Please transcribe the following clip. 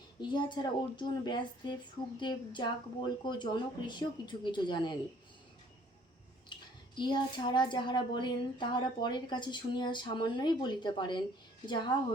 ইহা ছাড়া অর্জুন, ব্যাসদেব, শুকদেব, যাজ্ঞবল্ক্য, জনক ঋষিও কিছু কিছু জানেন। ইহা ছাড়া যাহারা বলেন তাহারা পরের কাছে শুনিয়া সামান্যই বলিতে পারেন। যাহা।